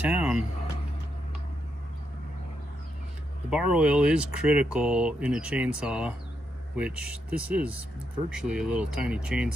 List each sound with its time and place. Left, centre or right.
0.0 s speech: centre
3.4 s speech: centre